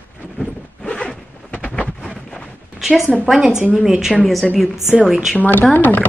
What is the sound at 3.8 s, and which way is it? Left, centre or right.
Speech, centre.